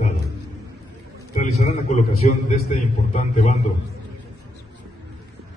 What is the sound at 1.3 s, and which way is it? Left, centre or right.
A man's voice, left.